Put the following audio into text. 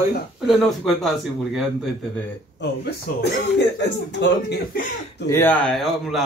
Olha, não ficou tão assim porque eu não estou a entender. Oh, pessoal. Esse toque. Yeah, vamos lá.